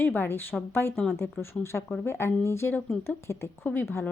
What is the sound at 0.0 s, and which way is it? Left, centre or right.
Speech, left.